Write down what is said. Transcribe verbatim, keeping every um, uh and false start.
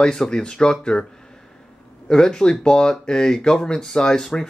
Of the instructor, eventually bought a government-sized Springfield.